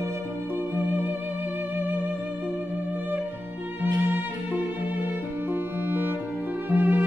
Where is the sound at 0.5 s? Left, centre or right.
Right.